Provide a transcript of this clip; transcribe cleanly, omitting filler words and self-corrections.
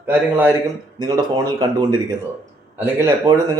കാര്യങ്ങളായിരിക്കും നിങ്ങളുടെ ഫോണിൽ കണ്ടുകൊണ്ടിരിക്കുന്നത്. അല്ലെങ്കിൽ എപ്പോഴും നിങ്ങൾ.